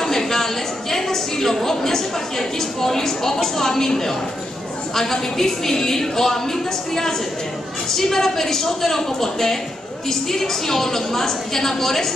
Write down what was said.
Μεγάλες για ένα σύλλογο μιας επαρχιακής πόλης όπως το Αμύνταιο. Αγαπητοί φίλοι, ο Αμύντας χρειάζεται σήμερα περισσότερο από ποτέ τη στήριξη όλων μας για να μπορέσει.